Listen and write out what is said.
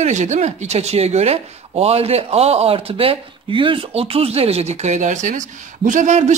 Derece değil mi? İç açıya göre. O halde A artı B 130 derece dikkat ederseniz. Bu sefer dış